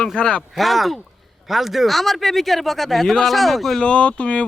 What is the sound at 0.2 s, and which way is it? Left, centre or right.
Speech, left.